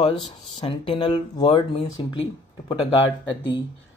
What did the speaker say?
Sentinel word means simply to put a guard at the